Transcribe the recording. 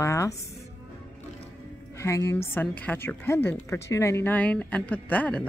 Glass hanging suncatcher pendant for $2.99 and put that in